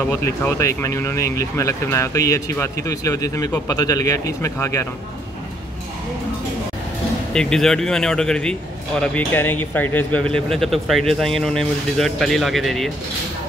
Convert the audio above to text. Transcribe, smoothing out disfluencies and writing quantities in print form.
बहुत लिखा होता है, एक मेन्यू उन्होंने इंग्लिश में अलग से बनाया, तो ये अच्छी बात थी। तो इसलिए वजह से मेरे को अब पता चल गया एटलीस्ट मैं खा क्या रहा हूँ। एक डिज़र्ट भी मैंने ऑर्डर करी थी और अब ये कह रहे हैं कि फ्राइड राइस भी अवेलेबल है। जब तक फ्राइड राइस आएंगे इन्होंने मुझे डिज़र्ट पहले ही ला के दे दी है।